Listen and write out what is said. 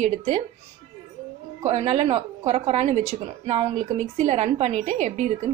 எடுத்து நல்லா கொர கொரான்னு வச்சுக்கணும். நான் உங்களுக்கு மிக்சியில் ரன் பண்ணிவிட்டு எப்படி இருக்குன்னு.